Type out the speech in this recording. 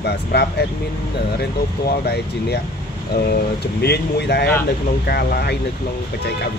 បាទសម្រាប់ admin Rendo ផ្ទាល់ដែលជាអ្នកជំនាញមួយដែរនៅក្នុងការ live នៅក្នុងបច្ចេកវិ